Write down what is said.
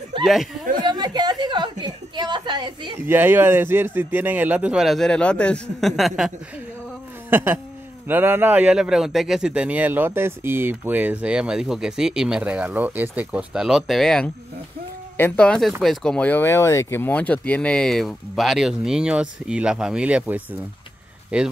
Ya. Y yo me quedé así como que, ¿qué vas a decir? Ya iba a decir si tienen elotes para hacer elotes. No, no, no, yo le pregunté que si tenía elotes y pues ella me dijo que sí y me regaló este costalote, vean. Entonces, pues como yo veo de que Moncho tiene varios niños y la familia pues es